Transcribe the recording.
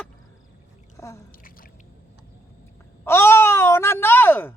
โอ้ นั่นเด้อ